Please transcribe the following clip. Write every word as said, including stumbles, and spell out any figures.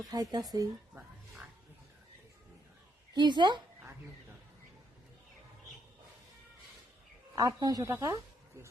খাইতাছি। কি হইছে? আট নয়শো টাকা।